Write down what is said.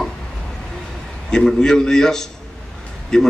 Ia manuia lenei aso. Ia.